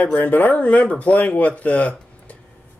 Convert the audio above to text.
Brain, but I remember playing with the